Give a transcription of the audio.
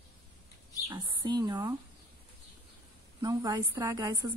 Assim, ó, não vai estragar essas